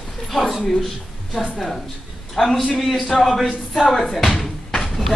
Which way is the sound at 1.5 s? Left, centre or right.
Centre.